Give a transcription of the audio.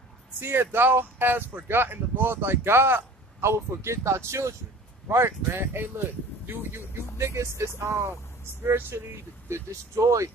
Seeing thou hast forgotten the Lord thy God, I will forget thy children. Right, man. Hey, look, you niggas is spiritually destroyed.